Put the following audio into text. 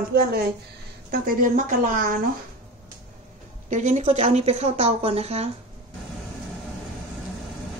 เพื่อนเลย ตั้งแต่เดือนมกราเนาะ เดี๋ยวเย็นนี้ก็จะเอานี้ไปเข้าเตาก่อนนะคะ